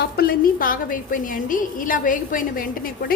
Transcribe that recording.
పప్పులన్నీ బాగా వేగిపోయినాయండి. ఇలా వేగిపోయిన వెంటనే కూడా